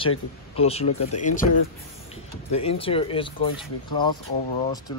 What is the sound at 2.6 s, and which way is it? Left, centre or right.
Speech, centre.